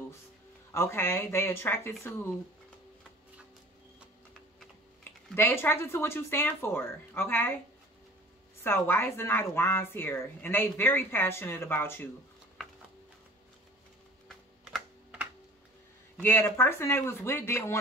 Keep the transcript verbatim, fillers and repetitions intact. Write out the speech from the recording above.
Okay, they attracted to, they attracted to what you stand for, okay? So why is the Knight of Wands here? And they very passionate about you. Yeah, the person they was with didn't want